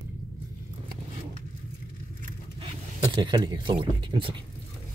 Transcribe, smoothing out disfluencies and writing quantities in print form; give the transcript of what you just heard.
بس هيك خلي هيك، صور هيك، امسك.